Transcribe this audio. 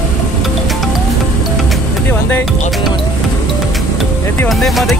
यति भन्दै म।